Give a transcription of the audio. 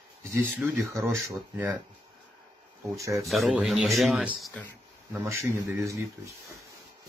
Здесь люди хорошие, вот меня, получается, Дороги не грязь, скажи. На машине довезли, то есть.